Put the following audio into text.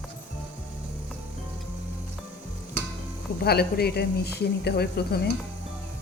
খুব ভালো করে এটা মিশিয়ে নিতে হবে প্রথমে।